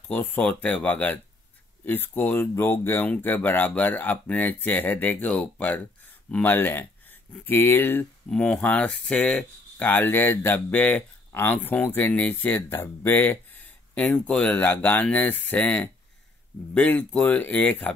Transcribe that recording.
को सोते वक्त इसको 2 गेहूं के बराबर अपने चेहरे के ऊपर मलें। कील, मुहासे, काले धब्बे, आंखों के नीचे धब्बे, इनको लगाने से बिल्कुल एक।